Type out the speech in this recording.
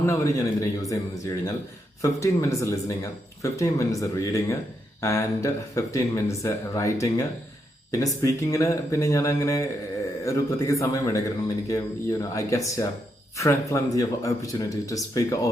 Hour ഞാൻ എന്തിനാ use ചെയ്യുന്നതെന്ന് വെച്ച് കഴിഞ്ഞാൽ 15 minutes listening, 15 minutes reading and 15 minutes writing. പിന്നെ സ്പീക്കിങ്ങിന് പിന്നെ ഞാൻ അങ്ങനെ ഒരു പ്രത്യേക സമയം വേണ്ട, കാരണം എനിക്ക് ഈ ഒരു I get plenty of opportunity to speak.